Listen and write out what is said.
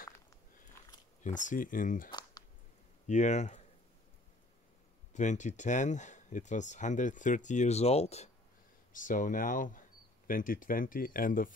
You can see in year 2010 it was 130 years old. So now 2020, end of